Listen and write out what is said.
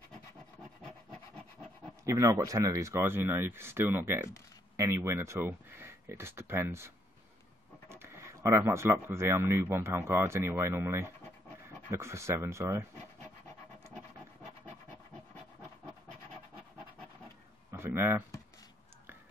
Even though I've got 10 of these guys, you know, you can still not get any win at all. It just depends. I don't have much luck with the new £1 cards anyway, normally. Looking for 7, sorry. Nothing there.